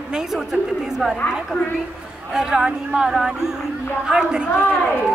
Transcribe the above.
नहीं सोच सकते थे इस बारे में ना कभी भी। रानी महारानी हर तरीके से लोग।